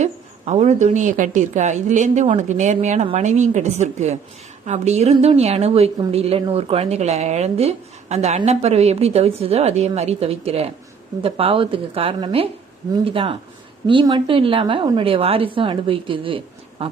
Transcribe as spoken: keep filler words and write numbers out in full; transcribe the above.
அவ்வளோ துணியை கட்டியிருக்கா. இதுலேருந்து உனக்கு நேர்மையான மனைவியும் கிடைச்சிருக்கு. அப்படி இருந்தும் நீ அனுபவிக்க முடியல. நூறு குழந்தைகளை இழந்து அந்த அன்னப்பறவை எப்படி தவிச்சதோ அதே மாதிரி தவிக்கிற. இந்த பாவத்துக்கு காரணமே நீ தான். நீ மட்டும் இல்லாமல் உன்னுடைய வாரிசும் அனுபவிக்குது.